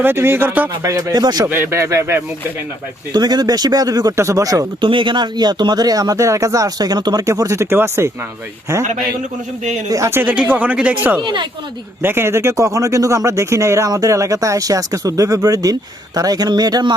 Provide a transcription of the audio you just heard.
ভাই, তুমি কি করতো? এ বসো। মুখ দেখেন না ভাই, please। তুমি কিন্তু বেশি বেয়াদবি করতেছো, বসো। তুমি এখানে ইয়া তোমাদের আমাদের এলাকাতে আসছো, এখানে তোমার কে পরিচিত কেউ আছে? না ভাই। হ্যাঁ, আচ্ছা, এদেরকে কখনো কি দেখছো? নাই কোনোদিন। দেখেন, এদেরকে কখনো কিন্তু আমরা দেখি না। এরা আমাদের এলাকাতে আসে আজকে 14 ফেব্রুয়ারির দিন, তারা এখানে মেয়েটার।